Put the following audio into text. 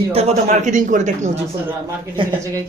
মিথ্যা কথা মার্কেটিং করে টেকনোলজি ফোন। Marketing এর জায়গায়।